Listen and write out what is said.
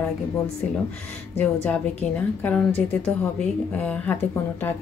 আগে বলছিল যে ও যাবে কিনা, কারণ যেতে তো হবেই, হাতে কোনো টাকা।